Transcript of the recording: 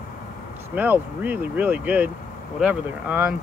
Smells really, really good, whatever they're on.